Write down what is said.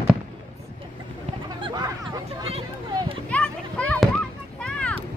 That's a cow! That's a cow!